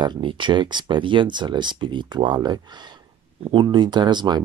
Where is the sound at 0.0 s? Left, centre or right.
Centre.